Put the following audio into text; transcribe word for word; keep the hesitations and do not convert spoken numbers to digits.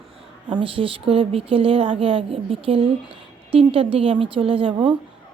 আমি শেষ করে বিকেলের আগে আগে, বিকেল তিনটার দিকে আমি চলে যাব।